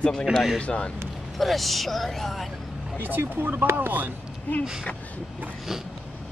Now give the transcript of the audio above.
Something about your son. Put a shirt on. He's too poor to buy one.